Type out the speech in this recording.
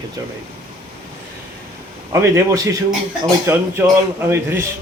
চলে। আমি দেবশিশু, আমি চঞ্চল, আমি ধৃষ্ট।